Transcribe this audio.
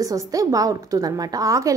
వస్తే బాగా ఉడుకుతుంది అనమాట. ఆకు.